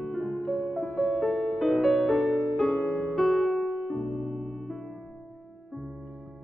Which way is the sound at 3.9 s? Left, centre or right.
Centre.